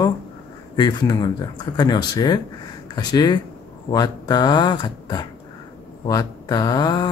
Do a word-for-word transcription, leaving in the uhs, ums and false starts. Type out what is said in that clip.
여기 붙는 겁니다. calcaneus에 다시 왔다 갔다 왔다.